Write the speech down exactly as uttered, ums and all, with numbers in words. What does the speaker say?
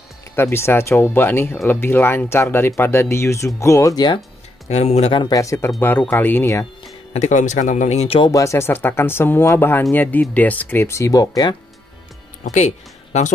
Kita bisa coba nih lebih lancar daripada di Yuzu Gold ya, dengan menggunakan versi terbaru kali ini ya. Nanti kalau misalkan teman-teman ingin coba, saya sertakan semua bahannya di deskripsi box ya. Oke, langsung.